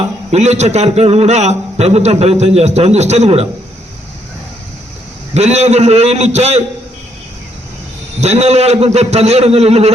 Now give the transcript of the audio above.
ఇల్లు ఇచ్చే కార్యక్రమం కూడా ప్రభుత్వం ప్రయత్నం చేస్తోంది, ఇస్తుంది కూడా. గిరిజన గుళ్ళు ఇల్లు ఇచ్చాయి. జనరల్ వాళ్ళకు ఇంకో 1700 ఇల్లు కూడా.